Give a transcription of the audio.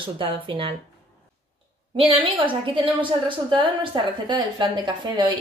Resultado final. Bien amigos, aquí tenemos el resultado de nuestra receta del flan de café de hoy.